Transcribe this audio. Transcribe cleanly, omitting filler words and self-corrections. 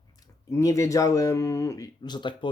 Nie wiedziałem, że tak powiem,